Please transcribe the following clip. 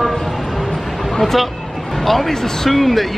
What's up? Always assume that